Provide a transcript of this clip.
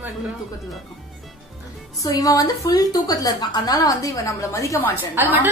தூக்கத்துல இருக்கான். சோ இவன் வந்து ஃபுல் தூக்கத்துல இருக்கான். அதனால வந்து இவன் நம்மள மதிக்க மாட்டான். அது மட்டும்.